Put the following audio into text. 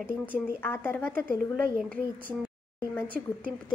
నటించింది. ఆ తర్వాత తెలుగులో ఎంట్రీ ఇచ్చింది. మంచి గుర్తింపు.